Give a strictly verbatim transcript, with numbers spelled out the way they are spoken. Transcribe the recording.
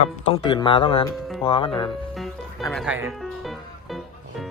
ครับต้องตื่นมาต้องนั้นเพราะว่ามันนั้น ไอ้แม่ไทยเนี่ย